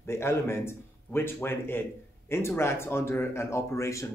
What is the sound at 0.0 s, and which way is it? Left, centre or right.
A man's voice, centre.